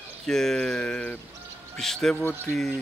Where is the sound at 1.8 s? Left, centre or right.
Centre.